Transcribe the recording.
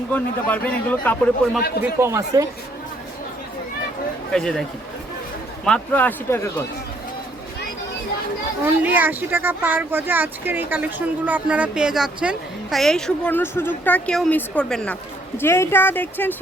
করে নিতে পারবেন। এগুলো কাপড়ের পরিমাপ খুবই কম আছে। এই যে দেখেন, মাত্র 80 টাকা গজ। অনলি 80 টাকা পার গজে আজকের এই কালেকশনগুলো আপনারা পেয়ে যাচ্ছেন। তাই এই সুবর্ণ সুযোগটা কেউ মিস করবেন না। যেটা দেখছেন।